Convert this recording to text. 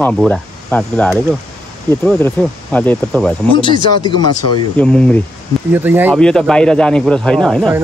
भुरा 5 किलो हालेको, यत्रो यत्रो थियो, अझ यत्रो यत्रो भएछ। कुन चाहिँ जातिको माछा हो यो? यो मुङ्ग्री। यो त अब यो त बाहिर जाने कुरो छैन होइन।